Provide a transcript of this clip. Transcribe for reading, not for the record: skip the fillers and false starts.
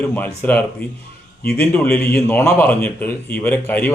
മത്സരാർത്ഥി ഇതിന്റെ ഉള്ളിൽ ഈ നുണ പറഞ്ഞിട്ട് ഇവരെ കരി.